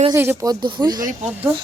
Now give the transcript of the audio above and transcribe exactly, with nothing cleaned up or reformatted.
এই যে পদ্ম ফুল, পদ্ম।